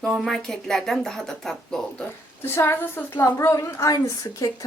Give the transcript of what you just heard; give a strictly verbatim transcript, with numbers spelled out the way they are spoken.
Normal keklerden daha da tatlı oldu. Dışarıda satılan brownie'nin aynısı kek.